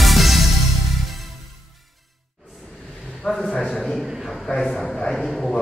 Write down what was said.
まず最初に八海山第二講。